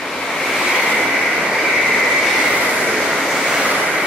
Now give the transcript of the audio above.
(no speech)